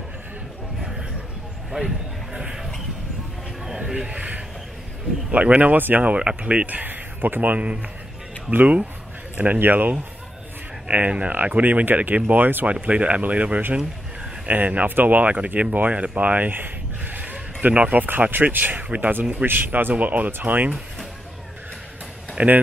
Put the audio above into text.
Like when I was young, I played Pokemon Blue and then Yellow, and I couldn't even get a Game Boy, so I had to play the emulator version. And after a while, I got a Game Boy. I had to buy the knockoff cartridge, which doesn't work all the time. And then